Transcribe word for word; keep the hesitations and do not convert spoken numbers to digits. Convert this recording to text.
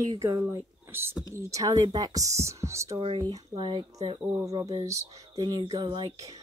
You go like, you tell their back story, like they're all robbers. Then you go like.